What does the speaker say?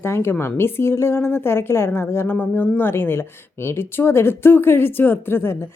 Thank you. Mummy serial കാണുന്ന തിരക്കിലായിരുന്നു, അത് കാരണം മമ്മി ഒന്നും അറിയുന്നില്ല. മേടിച്ചു, അതെടുത്തു, കഴിച്ചു, അത്ര തന്നെ.